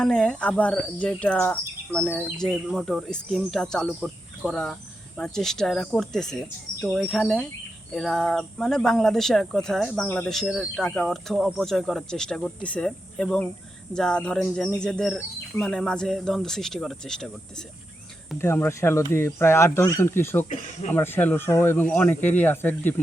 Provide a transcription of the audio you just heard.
এখানে আবার যেটা মানে যে মোটর স্কিমটা চালু করা মানে চেষ্টা এরা করতেছে, তো এখানে এরা মানে বাংলাদেশে এক কথায় বাংলাদেশের টাকা অর্থ অপচয় করার চেষ্টা করতেছে এবং যা ধরেন যে নিজেদের মানে মাঝে দ্বন্দ্ব সৃষ্টি করার চেষ্টা করতেছে। মধ্যে আমরা শ্যালো দিয়ে প্রায় 8-10 জন কৃষক আমরা শ্যালো সহ এবং অনেকেরই আছে ডিপ।